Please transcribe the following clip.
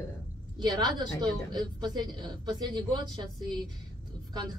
Я рада, что в последний год сейчас и в Каннах.